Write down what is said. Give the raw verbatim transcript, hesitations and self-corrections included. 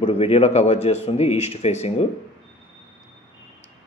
ఇప్పుడు వీడియోలో కవర్ చేస్తుంది ఈస్ట్ ఫేసింగ్.